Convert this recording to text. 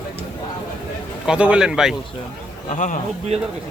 কত বললেন ভাই?